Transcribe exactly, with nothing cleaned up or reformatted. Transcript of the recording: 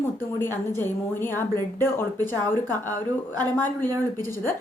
മുത്തും കൂടി അന്ന് ജയമോഹിനി ആ ബ്ലഡ് ഒളിപ്പിച്ച ആ ഒരു ഒരു അലമാരിനുള്ളിലാണ് ഒളിപ്പിച്ചത്.